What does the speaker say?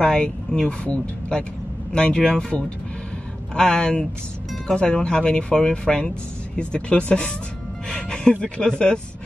Try new food, like Nigerian food. And because I don't have any foreign friends, he's the closest. He's the closest.